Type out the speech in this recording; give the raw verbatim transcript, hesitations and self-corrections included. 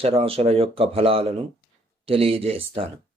రాశుల యొక్క ఫలాలను తెలియజేస్తాను.